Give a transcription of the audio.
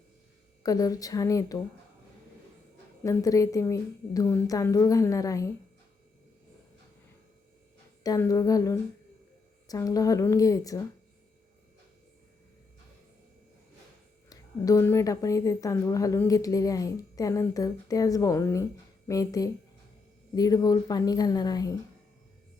Colour छान येतो. नंतर येथे मी धुवून तांदूळ घालणार आहे. तांदूळ घालून चांगलं हलवून घ्यायचं. 2 मिनिट आपण इथे तांदूळ हलवून घेतलेले आहे. त्यानंतर त्याच बाउलनी मी इथे 1.5 बाउल पाणी घालणार आहे.